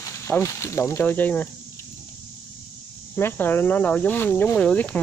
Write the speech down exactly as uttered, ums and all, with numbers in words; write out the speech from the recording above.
Ừ, động chơi chi mà. Mát là nó đâu giống giống như.